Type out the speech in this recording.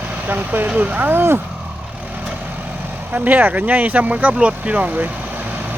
จังไปรุ่น เอ้า คันแท้ก็ใหญ่ส่ำกันกับรถพี่น้องเอ้ย